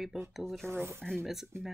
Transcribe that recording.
Both the literal and